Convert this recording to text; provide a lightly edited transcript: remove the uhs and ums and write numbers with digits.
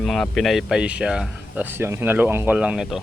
Mga pinaypay siya. Tapos yun, hinaluan ko lang nito.